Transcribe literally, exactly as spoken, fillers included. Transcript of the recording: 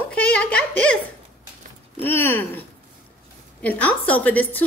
Okay, I got this. Mmm. And also for this two.